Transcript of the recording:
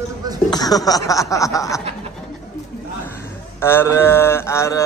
ኧረ ኧረ።